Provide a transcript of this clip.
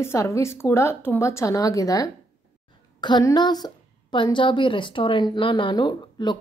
Service ಕೂಡ ತುಂಬ ಚೆನ್ನಾಗಿದೆ. ಖನ್ನಾಸ್ ಪಂಜಾಬಿ ರೆಸ್ಟೋರೆಂಟ್ನ ನಾನು.